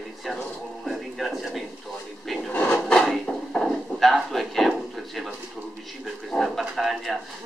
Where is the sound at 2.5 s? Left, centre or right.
Left.